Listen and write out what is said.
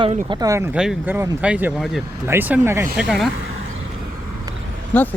પેલું ખટારાનું ડ્રાઇવિંગ કરવાનું થાય છે, પણ હજી લાઇસન્સના કાંઈ ઠેકાણા નથી.